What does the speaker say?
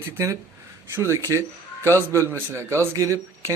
Tetiklenip şuradaki gaz bölmesine gaz gelip.